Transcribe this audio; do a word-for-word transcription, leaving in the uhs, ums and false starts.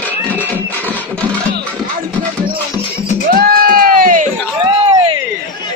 ஏய் ஏய்.